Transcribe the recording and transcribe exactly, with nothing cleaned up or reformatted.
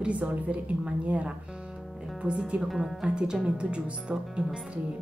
Risolvere in maniera eh, positiva, con un atteggiamento giusto, i nostri.